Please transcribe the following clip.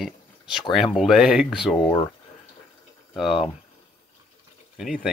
Scrambled eggs or anything.